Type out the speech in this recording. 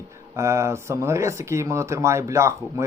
самонаріз, який іменно тримає бляху. Ми